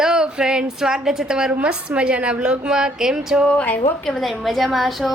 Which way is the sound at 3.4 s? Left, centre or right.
Left.